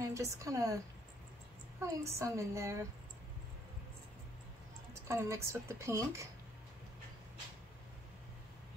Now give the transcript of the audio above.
I'm just kind of putting some in there to kind of mix with the pink.